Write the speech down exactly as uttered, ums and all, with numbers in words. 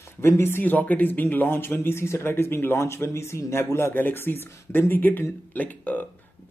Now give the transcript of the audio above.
When we see rocket is being launched, when we see satellite is being launched, when we see nebula, galaxies, then we get in, like uh,